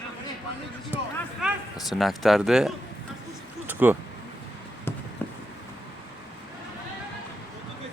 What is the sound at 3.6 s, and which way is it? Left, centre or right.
Vehicle, centre.